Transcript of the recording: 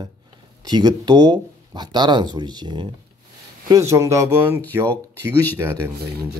디귿도 맞다라는 소리지. 그래서 정답은 기역 디귿이 돼야 되는 거야, 이 문제.